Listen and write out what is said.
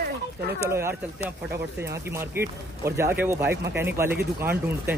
चलो चलो यार चलते हैं फटाफट से यहाँ की मार्केट और जाके वो बाइक मैकेनिक वाले की दुकान ढूंढते हैं।